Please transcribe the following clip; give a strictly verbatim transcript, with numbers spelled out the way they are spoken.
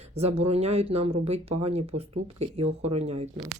Забороняють нам робити погані поступки і охороняють нас.